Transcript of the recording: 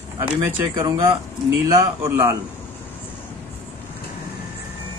अभी मैं चेक करूंगा नीला और लाल।